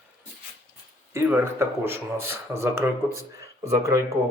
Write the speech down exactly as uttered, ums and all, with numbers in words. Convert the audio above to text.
І верх також у нас закрайко, закрайковий.